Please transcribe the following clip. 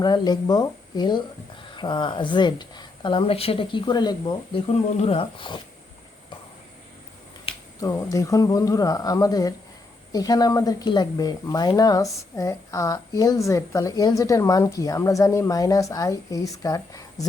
আমরা লিখব L Z. তাহলে আমরা সেটা কি করে লিখব? দেখুন বন্ধুরা, আমাদের এখানে আমাদের কি লাগবে? Minus L Z. তাহলে এল জেডের মান কি আমরা জানি? Minus I H cut.